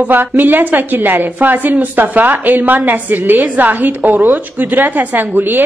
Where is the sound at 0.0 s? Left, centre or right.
Right.